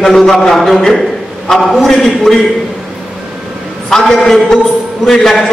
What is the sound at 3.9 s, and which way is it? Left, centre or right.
Speech, centre.